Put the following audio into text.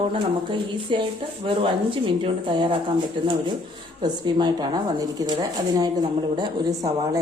അതുകൊണ്ട് നമുക്ക് ഈസി ആയിട്ട് വെറും 5 മിനിറ്റ് കൊണ്ട് തയ്യാറാക്കാൻ പറ്റുന്ന ഒരു റെസിപ്പിയുമായിട്ടാണ് വന്നിരിക്കുന്നത്. അതിനായിട്ട് നമ്മളിവിടെ ഒരു സവാള